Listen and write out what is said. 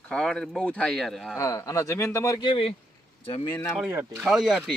ખડ બહુ થાય યાર, હા. હા, અને જમીન તમારી કેવી? જમીન આમ ખળિયાટી. ખળિયાટી.